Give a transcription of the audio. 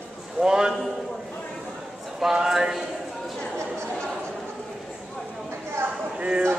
1, 5, 2.